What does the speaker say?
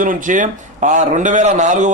నుంచి 2004.